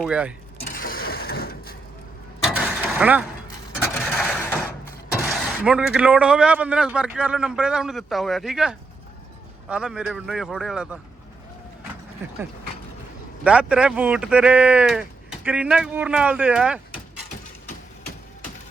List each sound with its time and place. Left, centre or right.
0.0 s speech: centre
0.6 s mechanisms: left
2.4 s mechanisms: centre
5.2 s speech: centre
13.4 s speech: centre